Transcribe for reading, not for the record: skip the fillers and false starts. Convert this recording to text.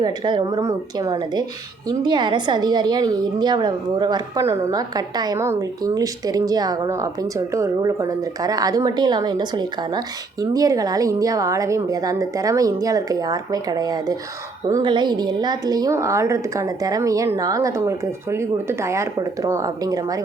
அது ரொம்ப ரொம்ப முக்கியமானது. இந்திய அரசு அதிகாரியாக நீங்கள் இந்தியாவில் ஒரு ஒர்க் பண்ணணுன்னா கட்டாயமாக உங்களுக்கு இங்கிலீஷ் தெரிஞ்சே ஆகணும் அப்படின்னு சொல்லிட்டு ஒரு ரூலை கொண்டு வந்திருக்காரு. அது மட்டும் இல்லாமல் என்ன சொல்லியிருக்காருன்னா, இந்தியர்களால் இந்தியாவை ஆளவே முடியாது, அந்த திறமை இந்தியாவில் இருக்க யாருக்குமே கிடையாது. உங்களை இது எல்லாத்துலேயும் ஆள்றதுக்கான திறமைய நாங்கள் உங்களுக்கு சொல்லிக் கொடுத்து தயார்படுத்துகிறோம் அப்படிங்கிற மாதிரி.